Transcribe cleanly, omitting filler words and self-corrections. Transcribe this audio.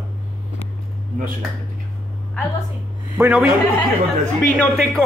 No es una vinoteca. Algo así. Bueno, Vinoteco.